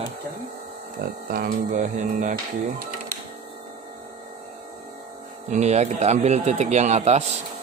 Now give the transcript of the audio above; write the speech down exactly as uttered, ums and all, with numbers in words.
Kita tambahin lagi. Ini ya, kita ambil titik yang atas.